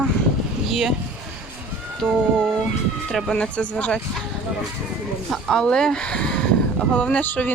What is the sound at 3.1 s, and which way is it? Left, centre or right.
Speech, centre.